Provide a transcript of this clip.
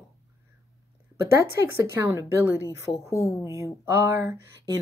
But that takes accountability for who you are and